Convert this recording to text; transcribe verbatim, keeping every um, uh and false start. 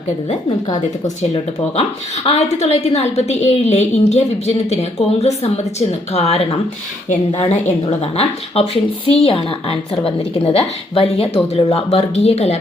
മറക്കരുത്. നമുക്ക് ആദ്യത്തെ ക്വസ്റ്റ്യനിലോട്ട് പോകാം. ആയിരത്തി തൊള്ളായിരത്തി നാൽപ്പത്തി ഏഴിലെ ഇന്ത്യ വിഭജനത്തിന് കോൺഗ്രസ് സമ്മതിച്ചെന്ന് കാരണം എന്താണ് എന്നുള്ളതാണ്. ഓപ്ഷൻ സി ആണ് ആൻസർ വന്നിരിക്കുന്നത്. വലിയ തോതിലുള്ള വർഗീയ കലാപ.